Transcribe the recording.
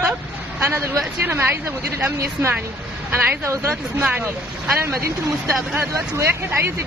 أنا دلوقتي أنا ما عايزه مدير الأمن يسمعني، أنا عايزه وزارة تسمعني، أنا مدينة المستقبل. أنا دلوقتي واحد عايز.